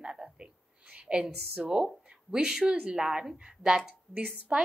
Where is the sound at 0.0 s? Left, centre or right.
Centre.